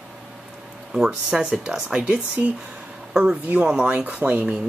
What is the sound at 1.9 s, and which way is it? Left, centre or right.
Speech, right.